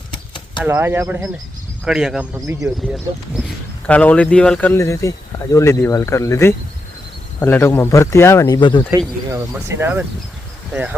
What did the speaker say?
હાલો, આજે આપણે છે ને કડિયા કામનો બીજો દી હતો. કાલે ઓલી દિવાલ કરી લીધી હતી, આજે ઓલી દિવાલ કરી લીધી. એટલે ટૂંકમાં ભરતી આવે ને એ બધું થઈ ગયું. હવે મશીન આવે ને તો.